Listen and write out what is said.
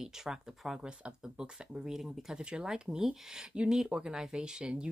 Track the progress of the books that we're reading, because if you're like me, you need organization. You